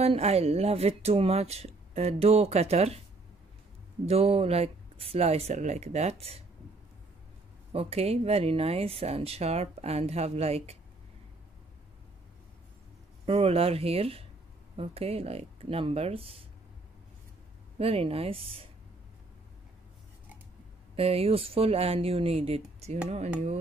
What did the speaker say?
I love it too much. Dough cutter, dough like slicer like that. Okay, very nice and sharp, and have like roller here. Okay, like numbers. Very nice, useful, and you need it, you know, in your.